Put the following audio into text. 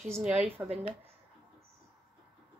Hier sind ja die Verbände.